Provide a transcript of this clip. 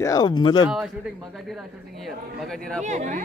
क्या मतलब? Shooting Magadheera, shooting here Magadheera.